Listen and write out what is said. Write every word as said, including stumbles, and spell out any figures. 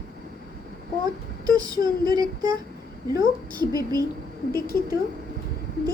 কত সুন্দর একটা লক্ষ্মী বেবি, দেখি তো।